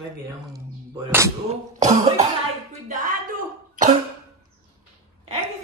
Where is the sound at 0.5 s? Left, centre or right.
Centre.